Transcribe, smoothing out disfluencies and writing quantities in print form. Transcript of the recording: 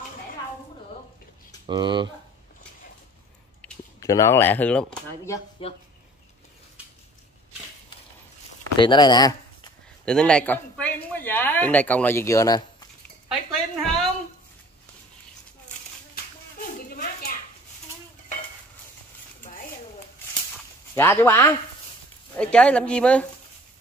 Để lâu không được. Ừ. Cho nó lẹ hư lắm. Rồi bây giờ vô. Tiền ở đây nè. Tiền đứng đây con. Tin quá vậy. Đứng đây con là việc dừa nè. Phải tin không? Dạ chú bà. Ê, chơi làm gì mà?